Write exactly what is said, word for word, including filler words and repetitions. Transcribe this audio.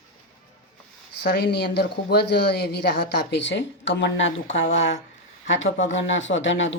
શરીરની અંદર ખૂબ જ એવી રાહત આપે છે. કમરના દુખાવા, હાથો પગના સોધાના.